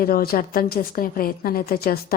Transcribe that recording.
ఈ రోజు అర్థం చేసుకునే ప్రయత్నాలు అయితే చేస్తారు.